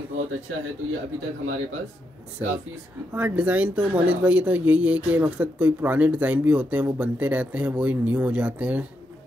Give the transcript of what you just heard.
बहुत अच्छा है, तो ये अभी तक हमारे पास काफ़ी। हाँ, डिज़ाइन तो मोनिस भाई ये तो यही है कि मकसद कोई पुराने डिज़ाइन भी होते हैं वो बनते रहते हैं, वो ही न्यू हो जाते हैं।